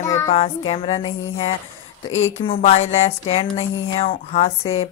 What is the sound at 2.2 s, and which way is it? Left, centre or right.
A woman's voice, left.